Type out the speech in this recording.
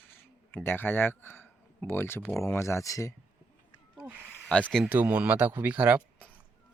দেখা যাক, বলছে বড় মাছ আছে। আজ কিন্তু মন মাথা খুবই খারাপ।